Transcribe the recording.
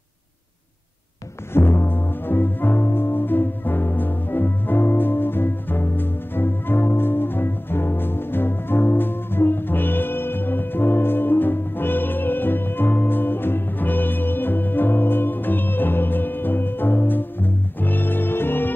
(no speech)